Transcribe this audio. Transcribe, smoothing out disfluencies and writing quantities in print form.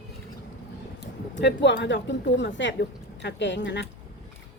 เห็ดปวกค่ะ ดอกจุ้มๆ มาแซ่บอยู่ ถ้าแกงอะนะ